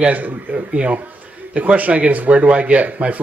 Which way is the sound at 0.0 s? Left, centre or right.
Right.